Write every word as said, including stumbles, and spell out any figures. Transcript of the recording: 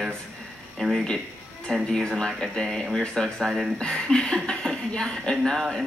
And we would get ten views in like a day, and we were so excited. Yeah. And now, and